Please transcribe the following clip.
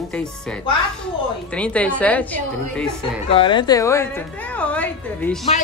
37. 48. 37? 37. 48? 48. Vixe. Mas